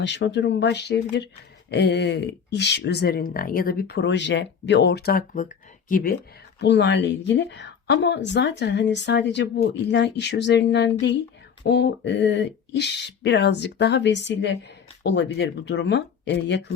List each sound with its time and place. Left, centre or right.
0.0 s speech: left
6.6 s speech: left